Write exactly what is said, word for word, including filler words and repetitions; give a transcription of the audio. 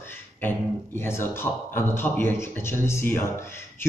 And it has a top, on the top you actually see a